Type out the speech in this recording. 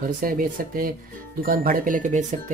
घर से बेच सकते हैं, दुकान भाड़े पे लेके बेच सकते।